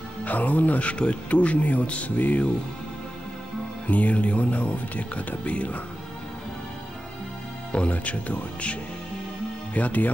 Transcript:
Al ona što je tužnija od sviju, nije li ona ovdje kada bila? Ona će doći. Ja.